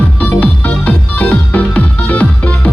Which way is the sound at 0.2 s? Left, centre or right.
Centre.